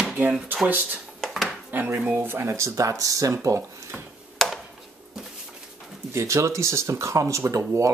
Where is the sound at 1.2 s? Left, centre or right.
Centre.